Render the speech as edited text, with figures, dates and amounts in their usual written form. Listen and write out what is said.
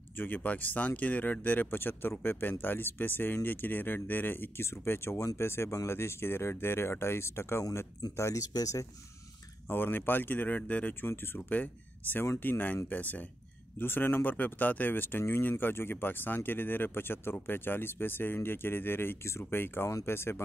जो कि पाकिस्तान के लिए रेट दे रहे 75 रुपये 45 पैसे, इंडिया के लिए रेट दे रहे 21 रुपये 54 पैसे, बांग्लादेश के लिए रेट दे रहे 28 टका 39 पैसे और नेपाल के लिए रेट दे रहे 34 रुपये 79 पैसे। दूसरे नंबर पे बताते हैं वेस्टर्न यूनियन का, जो कि पाकिस्तान के लिए दे रहे 75 रुपये 40 पैसे, इंडिया के लिए दे रहे 21 रुपये 51 पैसे।